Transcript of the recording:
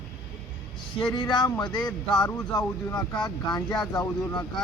शरीरामध्ये दारू जाऊ देऊ नका, गांजा जाऊ देऊ नका.